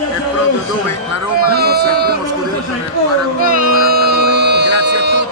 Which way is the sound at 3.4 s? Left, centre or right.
Right.